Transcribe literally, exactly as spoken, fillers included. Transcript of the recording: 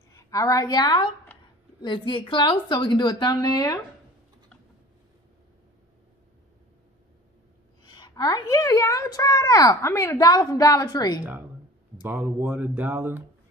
All right, y'all. Let's get close so we can do a thumbnail. All right, yeah, y'all, try it out. I mean, a dollar from Dollar Tree. Dollar. Bottled water, dollar.